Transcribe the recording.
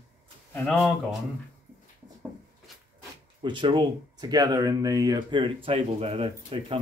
and argon, which are all together in the periodic table there, they come